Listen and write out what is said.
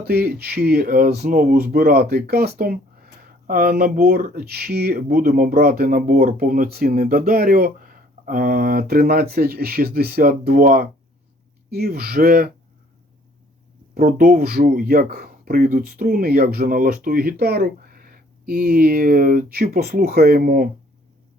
Чи знову збирати custom набор, чи будемо брати набор повноцінний D'Addario 1362 і вже продовжу, як прийдуть струни, як вже налаштую гітару. І чи послухаємо.